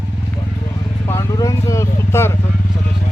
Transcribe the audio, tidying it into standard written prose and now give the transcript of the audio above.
Pandurang Sutar.